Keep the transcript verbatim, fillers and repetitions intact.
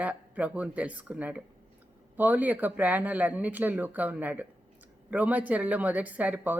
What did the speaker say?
ప్రభువుని తెలుసుకున్నాడు. పౌలు యొక్క ప్రయాణాలన్నింటిలో లూకా ఉన్నాడు. రోమా చెరలో మొదటిసారి పౌలు.